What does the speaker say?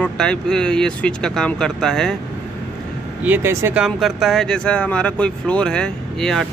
Type ये switch का काम करता है। ये कैसे काम करता है, जैसा हमारा कोई फ्लोर है, ये